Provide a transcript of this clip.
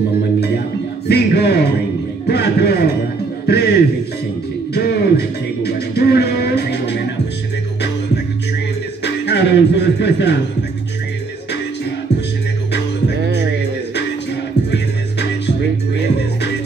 5, 4, 3, 2, 1. Aaron, su respuesta.